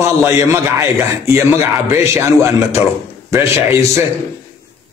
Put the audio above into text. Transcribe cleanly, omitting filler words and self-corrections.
Hadlaya magacayga iyo magaca beesha anigu aan matalo, beesha Ciise.